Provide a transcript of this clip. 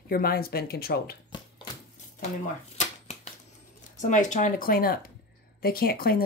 Your mind's been controlled. Tell me more. Somebody's trying to clean up. They can't clean